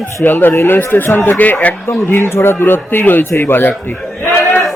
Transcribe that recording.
Sealdah railway station থেকে একদম ঢিল ছোড়া দূরত্বেই রয়েছে এই বাজারটি।